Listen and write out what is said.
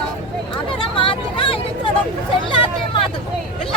அவரை மாத்தினா இருக்கிற டாக்டர்ஸ் எல்லாத்தையும் மாத்தணும்.